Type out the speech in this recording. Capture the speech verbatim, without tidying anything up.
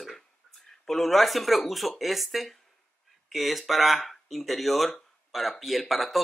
Por lo regular siempre uso este, que es para interior, para piel, para todo.